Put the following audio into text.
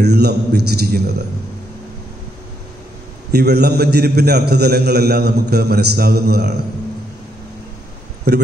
വെള്ളം വെഞ്ചരിക്കുന്നത്. ഈ വെള്ളം വെഞ്ചരിപ്പിന്റെ അർത്ഥതലങ്ങളെല്ലാം നമുക്ക് മനസ്സിലാകുന്നതാണ്. ഒരു